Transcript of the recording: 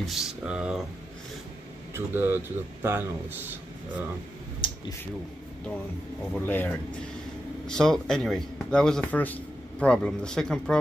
To the panels if you don't overlayer it. So anyway, that was the first problem. The second